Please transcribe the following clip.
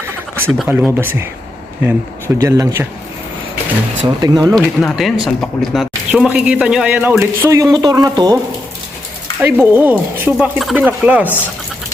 Kasi baka lumabas eh. Ayan. So dyan lang siya. Ayan. So tingnan ulit natin. Salpak ulit natin. So makikita nyo, ayan na ulit. So yung motor na to ay buo. So bakit binaklas?